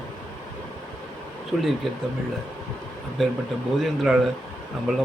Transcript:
சொல்லியிருக்கேன் தமிழில். அப்பேற்பட்ட போதேந்திரால நம்மெல்லாம்.